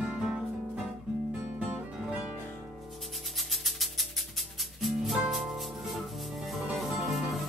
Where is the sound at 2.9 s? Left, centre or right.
Centre.